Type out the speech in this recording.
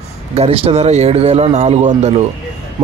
గరిష్ట ధర 7,400.